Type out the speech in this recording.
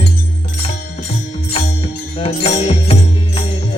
न देखिले.